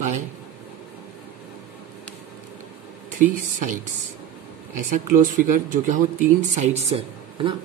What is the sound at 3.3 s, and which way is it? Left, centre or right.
Speech, right.